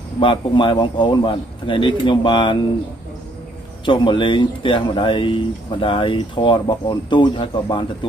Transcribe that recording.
បាទពុកម៉ែបងប្អូនបាទថ្ងៃនេះខ្ញុំបានចុះមកលេងផ្ទះម្ដាយធម៌របស់បងអូនទូចហើយក៏បានទទួល។